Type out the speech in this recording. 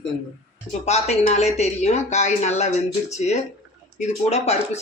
இப்போ பார்த்தீங்கனாலே தெரியும் காய் நல்லா வெந்துருச்சு. இது கூட பருப்பு.